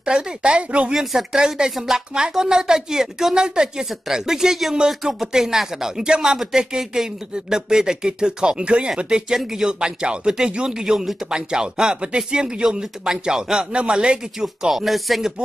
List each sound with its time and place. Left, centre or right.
0.0 s speech: centre
14.7 s speech: centre